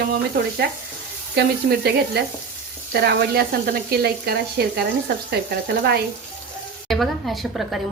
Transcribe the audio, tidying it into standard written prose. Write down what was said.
त्यामुळे मी थोड्याशा कमीच मिरच्या घेतल्यात. तर आवडल्या असेल तर नक्की लाईक करा, शेअर करा आणि सबस्क्राईब करा. चला बाय. हे बघा, अशा प्रकारे.